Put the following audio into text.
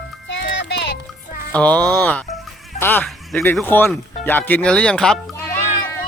เชอร์เบต อ๋อ อ่ะ เด็กๆทุกคนอยากกินกันหรือยังครับ